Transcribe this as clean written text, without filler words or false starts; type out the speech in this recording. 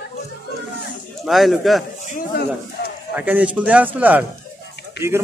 Mayli uka. Aka, nechi pul deyapsiz bularni?